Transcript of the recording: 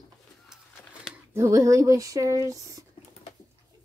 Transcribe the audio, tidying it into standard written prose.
The Willy Wishers.